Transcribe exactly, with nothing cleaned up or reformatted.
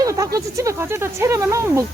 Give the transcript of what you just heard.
이거 다 그저 집에 가져다 차려만 놓으면 먹.